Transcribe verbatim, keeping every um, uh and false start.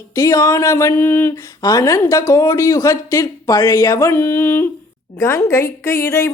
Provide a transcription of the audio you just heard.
முத்தியானவன் அனந்த கோடி யுகத்திற் பழையவன். கங்கைக்கு இறை.